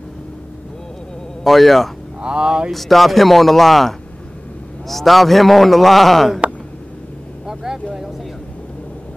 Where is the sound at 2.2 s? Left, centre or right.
Right.